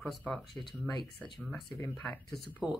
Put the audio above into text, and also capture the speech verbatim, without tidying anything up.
Across Berkshire to make such a massive impact to support.